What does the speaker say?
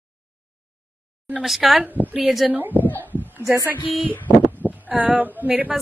नमस्कार प्रियजनों, जैसा कि मेरे पास।